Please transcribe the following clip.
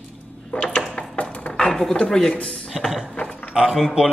Tampoco te proyectes. Ajo en polvo.